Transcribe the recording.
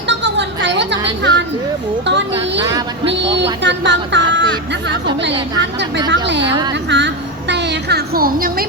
ต้องกังวลใจว่าจะไม่ทัน ตอนนี้มีการบางตานะคะของหลาย ๆ ท่านกันไปบ้างแล้วนะคะ แต่ค่ะของยังไม่